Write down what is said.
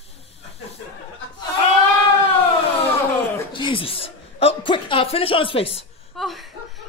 Oh! Jesus. Oh, quick, finish on his face. Oh.